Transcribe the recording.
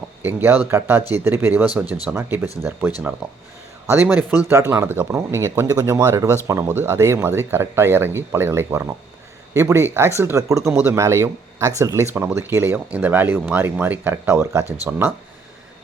எங்கேயாவது கட்டாச்சு திருப்பி ரிவர்ஸ் வந்துச்சுன்னு சொன்னால் டிபிஎஸ் சென்சார் போயிடுச்சுன்னு அர்த்தம். அதே மாதிரி ஃபுல் த்ராட்டில் ஆனதுக்கப்புறம் நீங்கள் கொஞ்சம் கொஞ்சமாக ரிவர்ஸ் பண்ணும்போது அதே மாதிரி கரெக்டாக இறங்கி பழைய நிலைக்கு வரணும். இப்படி ஆக்சிலேட்டரை கொடுக்கும்போது மேலேயும் ஆக்சில் ரிலீஸ் பண்ணும்போது கீழேயும் இந்த வேல்யூ மாறி மாறி கரெக்டாக ஒர்க் ஆச்சுன்னு சொன்னால்.